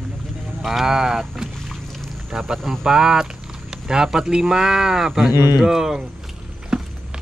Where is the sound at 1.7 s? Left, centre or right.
Centre.